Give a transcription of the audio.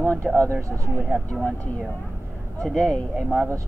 Unto others as you would have do unto you. Today, a marvelous